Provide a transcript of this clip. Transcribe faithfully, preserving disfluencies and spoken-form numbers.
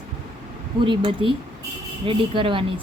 પૂરી બધી રેડી કરવાની.